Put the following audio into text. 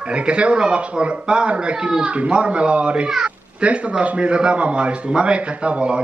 Eli seuraavaksi on päärynäkinuski marmelaadi. Testataan, miltä tämä maistuu. Mä veikkaan, että tämä voi olla.